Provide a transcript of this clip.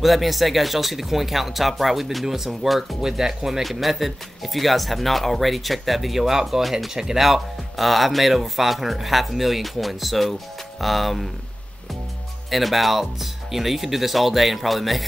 With that being said, guys, y'all see the coin count in the top right. We've been doing some work with that Coinmaking method. If you guys have not already checked that video out, go ahead and check it out. I've made over 500, half a million coins. So, in about, you know, you can do this all day and probably make